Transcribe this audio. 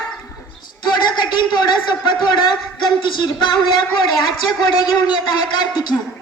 थोडं कठीण, थोडं सोपं, थोडं गमतीशीर. पाहूया कोडे. आजचे कोडे घेऊन येत आहे कार्तिकी.